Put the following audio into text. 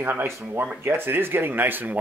How nice and warm it gets. It is getting nice and warm.